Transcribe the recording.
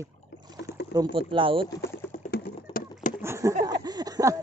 Rumput laut.